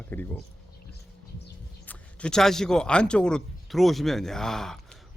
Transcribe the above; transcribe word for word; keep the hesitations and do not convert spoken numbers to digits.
그리고 주차하시고 안쪽으로 들어오시면, 야.